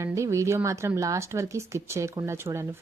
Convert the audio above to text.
Video మాత్రం last వరకు skip చేయకుండా చూడండి.